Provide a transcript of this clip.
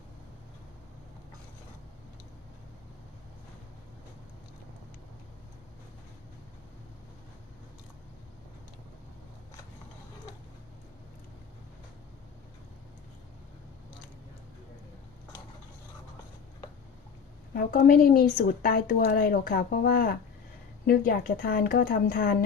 เราก็ไม่ได้มีสูตรตายตัวอะไรหรอกค่ะ เพราะว่า นึกอยากจะทานก็ทำทาน